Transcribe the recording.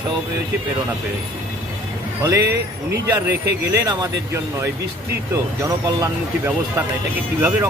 পেয়েছি, প্রেরণা পেয়েছি। ফলে উনি যা রেখে গেলেন আমাদের জন্য এই বিস্তৃত জনকল্যাণমুখী ব্যবস্থাটা, এটাকে কীভাবে